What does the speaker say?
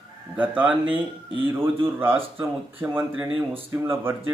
గతాన్ని ఈరోజు రాష్ట్ర ముఖ్యమంత్రిని ముస్లింల బడ్జెట్.